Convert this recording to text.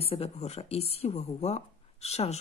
سببه الرئيسي وهو.